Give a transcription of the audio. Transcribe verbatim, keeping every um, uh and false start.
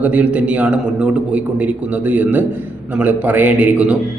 ഗതിയിൽ തന്നെയാണ് മുന്നോട്ട് പോയിക്കൊണ്ടിരിക്കുന്നത് എന്ന് നമ്മൾ പറയേണ്ടിയിരിക്കുന്നു.